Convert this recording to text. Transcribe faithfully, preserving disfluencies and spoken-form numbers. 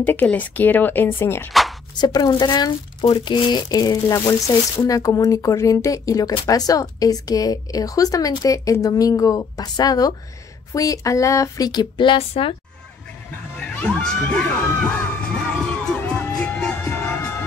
Que les quiero enseñar. Se preguntarán por qué eh, la bolsa es una común y corriente, y lo que pasó es que eh, justamente el domingo pasado fui a la Friki Plaza.